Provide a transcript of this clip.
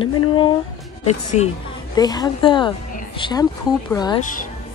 Cinnamon roll. Let's see. They have the shampoo brush.